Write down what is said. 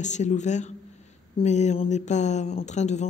À ciel ouvert, mais on n'est pas en train de vendre.